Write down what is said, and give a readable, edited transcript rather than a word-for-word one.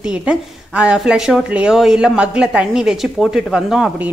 ஊற்றிட்டு ஃப்ளஷ் அவுட்லேயோ இல்லை மக்கில் தண்ணி வச்சு போட்டுட்டு வந்தோம்.